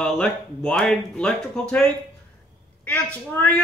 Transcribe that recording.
Wide electrical tape. It's real.